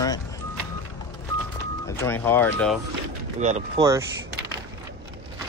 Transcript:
That joint hard though. We got a Porsche.